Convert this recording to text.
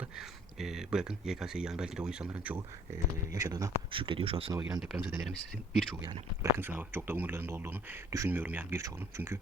Bırakın YKS'yi yani belki de o insanların çoğu yaşadığına şükrediyor. Şu an sınava giren depremzedelerimizin birçoğu yani. Bırakın sınavı, çok da umurlarında olduğunu düşünmüyorum yani birçoğunun. Çünkü.